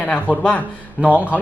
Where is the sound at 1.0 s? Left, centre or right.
Centre.